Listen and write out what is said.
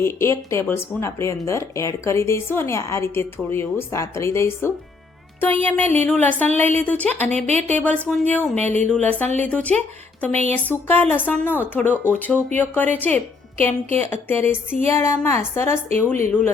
1 table spoon આપણે અંદર add કરી દઈશું અને આ રીતે થોડું એવું સાંતળી દઈશું. તો અહીંયા મેં લીલું લસણ લઈ લીધું છે અને 2 ટેબલ સ્પૂન જેવું મેં લીલું લસણ લીધું છે. તો મેં અહીંયા સૂકા લસણનો થોડો ઓછો ઉપયોગ કર્યો છે, કેમ કે અત્યારે શિયાળામાં સરસ એવું લીલું.